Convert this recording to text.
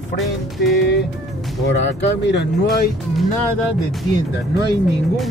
Frente, por acá, mira, no hay nada de tienda, no hay ningún